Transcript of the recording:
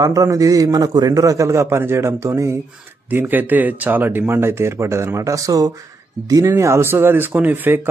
రాను రాను ఇది మనకు రెండు రకాలుగా పనిచేయడంతో దీనికైతే చాలా డిమాండ్ అయితే ఏర్పడ్డది అనమాట. సో దీనిని అలుసుగా తీసుకొని ఫేక్.